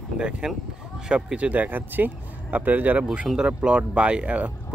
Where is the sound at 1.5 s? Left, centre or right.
Right.